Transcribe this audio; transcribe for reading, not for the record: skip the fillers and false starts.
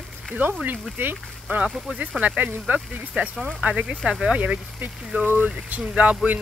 Ils ont voulu goûter. On leur a proposé ce qu'on appelle une box dégustation avec les saveurs. Il y avait du spéculoos, du Kinder Bueno.